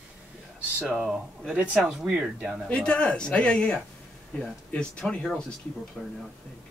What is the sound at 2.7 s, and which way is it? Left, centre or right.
Speech, centre.